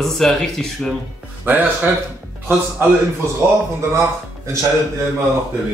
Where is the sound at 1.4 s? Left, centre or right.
Right.